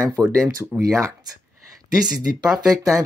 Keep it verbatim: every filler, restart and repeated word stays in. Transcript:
For them to react. This is the perfect time.